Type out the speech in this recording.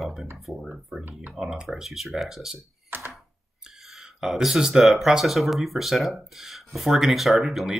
Open for any unauthorized user to access it. This is the process overview for setup. Before getting started, you'll need